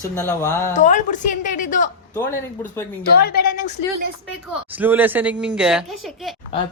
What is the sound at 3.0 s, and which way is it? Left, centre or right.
Speech, left.